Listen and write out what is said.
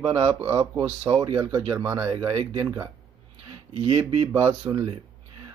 आपको 100 रियाल का जुर्माना आएगा एक दिन का। ये भी बात सुन ले।